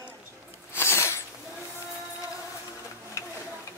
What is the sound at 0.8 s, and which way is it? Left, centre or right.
Sneeze, left.